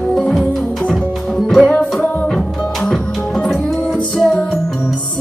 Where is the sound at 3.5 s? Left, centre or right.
Centre.